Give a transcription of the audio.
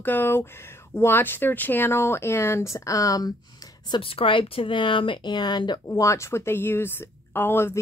Go watch their channel and subscribe to them and watch what they use all of